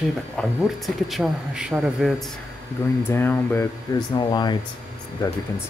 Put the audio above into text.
I would take a shot of it going down, but there's no light that you can see.